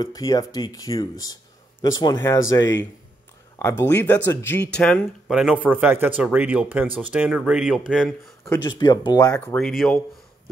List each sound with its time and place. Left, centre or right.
0.0 s speech: centre
3.5 s speech: centre
8.6 s speech: centre
9.6 s speech: centre